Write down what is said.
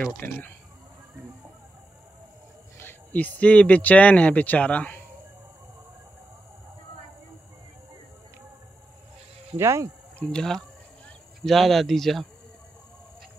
इससे बेचैन है बेचारा। जाई। जा जा दादी जा।